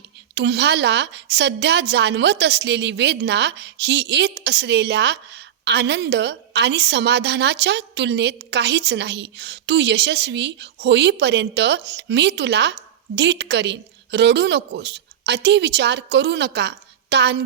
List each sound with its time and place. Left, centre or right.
0.3 s a woman's voice: right